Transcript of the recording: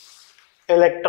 Electron.